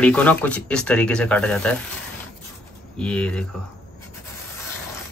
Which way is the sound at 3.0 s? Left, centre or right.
Centre.